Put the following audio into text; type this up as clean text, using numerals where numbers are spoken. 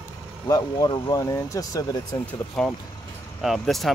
Let water run in just so that it's into the pump. This time